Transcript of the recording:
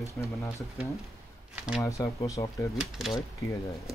इसमें बना सकते हैं। हमारे साथ आपको सॉफ्टवेयर भी प्रोवाइड किया जाएगा।